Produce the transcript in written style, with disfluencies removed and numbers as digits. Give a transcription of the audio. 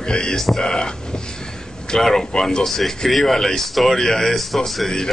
Ahí está. Claro, cuando se escriba la historia de esto se dirá.